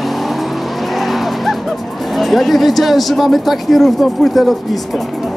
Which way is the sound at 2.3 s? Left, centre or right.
Centre.